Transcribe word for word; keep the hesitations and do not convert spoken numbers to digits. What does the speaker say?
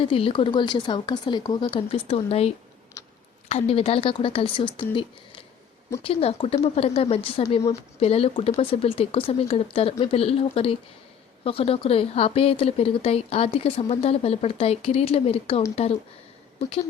ఇల్లు కొనుగోలు చేసే అవకాశాలు ఎక్కువగా కనిపిస్తూ ఉన్నాయి. అన్ని విధాలుగా కూడా కలిసి వస్తుంది. ముఖ్యంగా కుటుంబ పరంగా మంచి సమయము. పిల్లలు కుటుంబ సభ్యులతో ఎక్కువ సమయం గడుపుతారు. మీ పిల్లలు ఒకరి ఒకరొకరు ఆప్యాయతలు పెరుగుతాయి. ఆర్థిక సంబంధాలు బలపడతాయి. కెరీర్లో మెరుగ్గా ఉంటారు. ముఖ్యంగా.